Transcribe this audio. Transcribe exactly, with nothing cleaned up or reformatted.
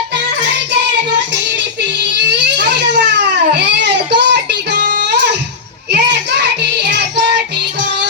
ಹರಕೆಯನ್ನು ತೀರಿಸಿ. ಹೌದವ್ವ. ಏಳು ಕೋಟಿಗೋ, ಏಳು ಕೋಟಿ, ಏಳು ಕೋಟಿಗೋ.